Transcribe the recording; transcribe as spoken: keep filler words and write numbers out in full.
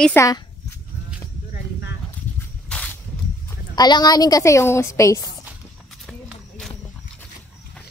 Isa. Alanganin kasi yung space.